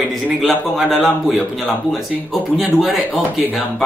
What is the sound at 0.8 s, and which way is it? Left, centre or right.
Speech, centre.